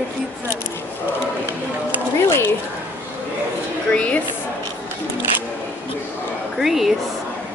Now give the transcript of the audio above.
Pizza. Really? Greece? Greece?